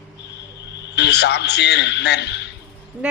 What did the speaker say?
434 นี่เน้น